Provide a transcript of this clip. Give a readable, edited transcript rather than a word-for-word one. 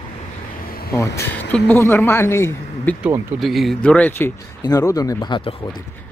От. Тут був нормальний бетон, тут, і, до речі, і народу небагато ходить.